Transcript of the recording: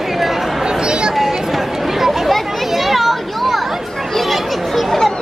But this is all yours. You get to keep them.